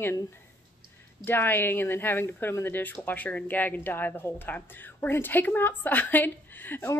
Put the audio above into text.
And dyeing and then having to put them in the dishwasher and gag and dye the whole time. We're gonna take them outside and